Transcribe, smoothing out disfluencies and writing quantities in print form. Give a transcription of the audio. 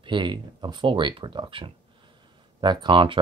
and full rate production. That contract